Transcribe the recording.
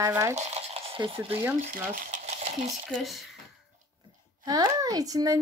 Var. Sesi duyuyor musunuz? Kışkır. Ha, içinden.